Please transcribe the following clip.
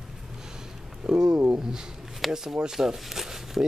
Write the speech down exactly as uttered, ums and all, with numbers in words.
Ooh, here's some more stuff. We